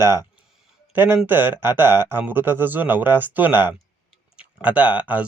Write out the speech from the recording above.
त्यानंतर आता अमृताचा जो नवरा असतो ना, आता.